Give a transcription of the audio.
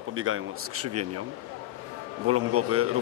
Zapobiegają skrzywieniom, bólom głowy.